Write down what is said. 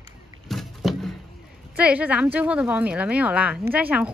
这也是咱们最后的苞米了，没有了。你再想。